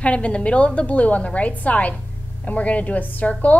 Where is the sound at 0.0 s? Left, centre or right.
Centre.